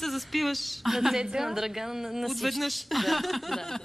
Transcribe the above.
Заспиваш. На Цеца, на Драгана, на всички. Отведнъж. Да.